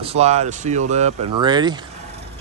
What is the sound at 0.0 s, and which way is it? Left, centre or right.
Speech, centre.